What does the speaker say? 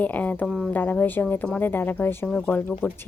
দাদাভাইয়ের সঙ্গে, তোমাদের দাদাভাইয়ের সঙ্গে গল্প করছি।